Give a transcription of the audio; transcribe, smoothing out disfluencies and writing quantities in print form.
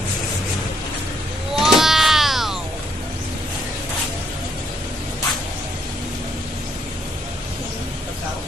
Wow!